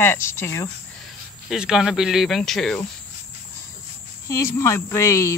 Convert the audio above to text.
Attached to is gonna be leaving too. He's my baby.